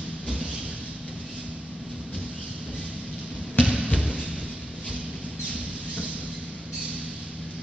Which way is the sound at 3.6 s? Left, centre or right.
Right.